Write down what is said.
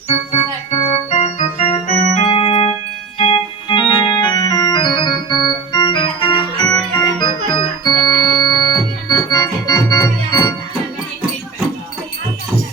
(no speech)